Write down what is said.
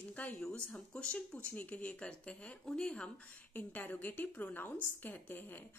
जिनका यूज हम क्वेश्चन पूछने के लिए करते हैं उन्हें हम इंटेरोगेटिव प्रोनाउंस कहते हैं।